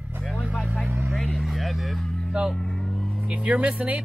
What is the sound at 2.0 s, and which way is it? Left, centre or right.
Music, centre.